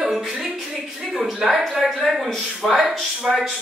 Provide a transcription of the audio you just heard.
Und klick, klick, klick und like, like, like und schweig, schweig,